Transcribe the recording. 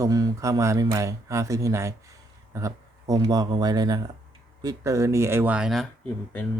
มเข้ามาใหม่ๆหาซื้อที่ไหน นะครับ ผมบอกเอาไว้เลยนะครับ พีเตอร์ DIY นะที่มันเป็น